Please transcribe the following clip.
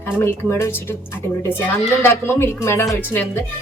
കാരണം milk made ഒഴിച്ചിട്ട് അടിപൊളി ടേസ്റ്റ്. ഞാൻ അന്ന് ഉണ്ടാക്കുമ്പോൾ മിൽക്ക് മേഡാണ് ഒഴിച്ചിട്ടുണ്ടായിരുന്നത്.